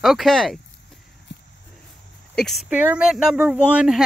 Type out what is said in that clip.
Okay. Experiment number one.